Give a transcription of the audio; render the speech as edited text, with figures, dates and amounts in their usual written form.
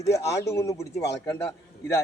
ഇത് ആണ്ടും കൊണ്ടും പിടിച്ച് വളക്കണ്ട. ഇതാ.